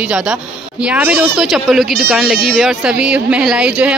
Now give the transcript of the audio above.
ज़्यादा। यहाँ पे दोस्तों चप्पलों की दुकान लगी हुई है और सभी महिलाएं जो है।